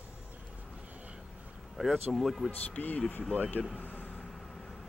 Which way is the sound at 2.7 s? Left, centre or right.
Left.